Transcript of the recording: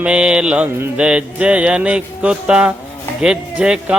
ಮೇಲೊಂದೆಜ್ಜೆಯ ನಿಕ್ಕುತ್ತ ಗೆಜ್ಜೆ.